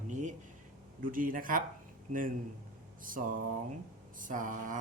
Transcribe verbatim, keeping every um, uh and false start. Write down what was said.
นี้ดูดีนะครับ หนึ่ง สอง สาม